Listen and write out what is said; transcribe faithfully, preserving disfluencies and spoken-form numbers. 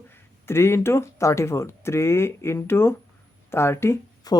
Three into thirty four, three into thirty four.